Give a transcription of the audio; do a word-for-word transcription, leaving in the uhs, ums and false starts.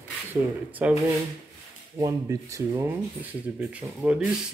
So it's having one bedroom. This is the bedroom, but this.